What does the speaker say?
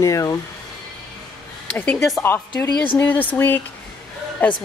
New. I think this off-duty is new this week as